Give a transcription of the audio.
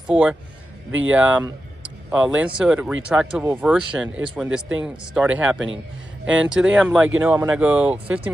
For the LensHood retractable version is when this thing started happening. And today I'm like, you know, I'm gonna go 15